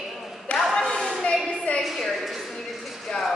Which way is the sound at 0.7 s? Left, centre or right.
Centre.